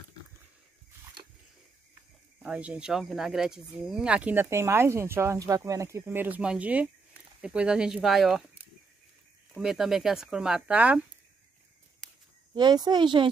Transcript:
Olha, gente, ó, um vinagretezinho. Aqui ainda tem mais, gente, ó. A gente vai comendo aqui primeiro os mandi. Depois a gente vai, ó, comer também aqui essa crumatá. E é isso aí, gente.